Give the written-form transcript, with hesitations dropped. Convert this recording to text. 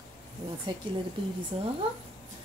You're gonna take your little booties off.